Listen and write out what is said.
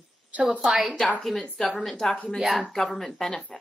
To apply documents, government documents, and government benefits.